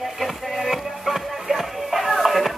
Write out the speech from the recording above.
Que se venga pa' la calle.